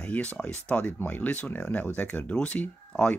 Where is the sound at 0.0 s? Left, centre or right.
Left.